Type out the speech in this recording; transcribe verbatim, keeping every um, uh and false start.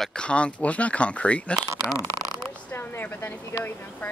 A con well, it's not concrete. That's stone. There's stone there, but then if you go even further.